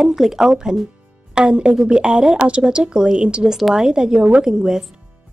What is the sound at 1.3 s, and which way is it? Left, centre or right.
Speech, right.